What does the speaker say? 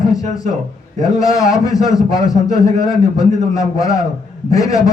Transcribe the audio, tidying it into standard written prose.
Officers, ಎಲ್ಲ officers ಬಹಳ ಸಂತೋಷ. ನೀವು ಬಂದಿದ್ದು ನಮ್ಗೆ ಬಹಳ ಧೈರ್ಯ.